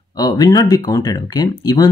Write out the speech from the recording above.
will not be counted. Okay, even